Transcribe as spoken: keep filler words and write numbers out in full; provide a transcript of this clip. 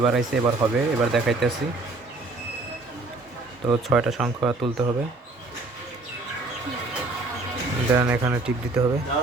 এবার আইসে, এবার হবে, এবার দেখাইতেছি। তো ছয়টা সংখ্যা তুলতে হবে, দেন এখানে টিপ দিতে হবে।